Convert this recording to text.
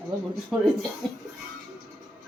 আবার সরে যায়।